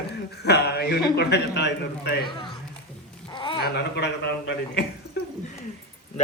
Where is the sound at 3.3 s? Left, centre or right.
Centre.